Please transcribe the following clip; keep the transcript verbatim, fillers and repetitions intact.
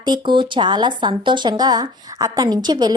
కార్తీక్ చాలా సంతోషంగా అక్కడి నుంచి వెళ్ళి.